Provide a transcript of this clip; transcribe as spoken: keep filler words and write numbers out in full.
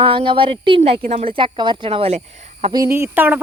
മാങ്ങ വരട്ടി ഉണ്ടാക്കി നമ്മൾ ചക്ക വരട്ടണ പോലെ. അപ്പോൾ ഇനി ഇത്തവണ.